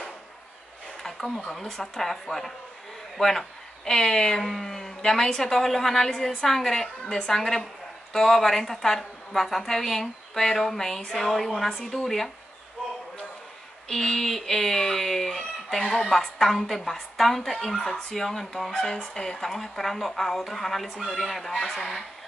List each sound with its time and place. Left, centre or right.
1.0 s a sound: centre
1.5 s speech: centre
7.1 s speech: centre
7.3 s speech: centre
11.0 s speech: centre
11.2 s speech: centre
13.8 s speech: centre
15.8 s speech: centre
18.8 s speech: left
19.4 s speech: centre